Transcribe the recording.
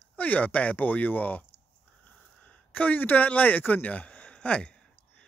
Oh, you're a bad boy, you are. Come on, you could do that later, couldn't you? Hey.